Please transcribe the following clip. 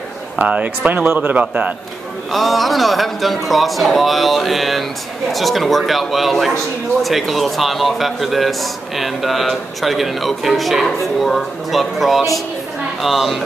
Explain a little bit about that. I don't know, I haven't done cross in a while, and it's just going to work out well. Like, take a little time off after this and try to get in okay shape for club cross.